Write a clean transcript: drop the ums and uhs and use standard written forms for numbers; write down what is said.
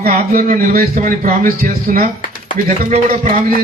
ఆధ్వర్యంలో నిర్వహిస్తామని ప్రామిస్ చేస్తున్నా. మీ గతంలో కూడా ప్రామిస్.